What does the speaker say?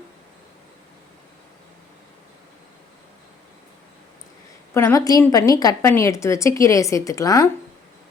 இப்போ நம்ம க்ளீன் பண்ணி கட் பண்ணி எடுத்து வச்சு கீரையை சேர்த்துக்கலாம்.